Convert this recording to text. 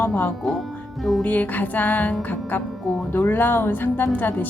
경험하고 또 우리의 가장 가깝고 놀라운 상담자.